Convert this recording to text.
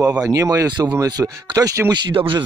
Słowa, nie moje są wymysły. Ktoś cię musi dobrze.